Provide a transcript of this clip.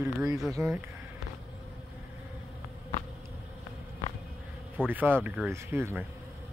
Degrees, I think. 45 degrees, excuse me.